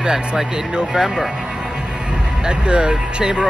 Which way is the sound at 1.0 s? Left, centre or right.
Right.